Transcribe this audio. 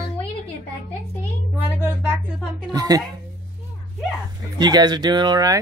Long way to get back there, see? You want to go back to the pumpkin hallway? Yeah. You guys are doing all right?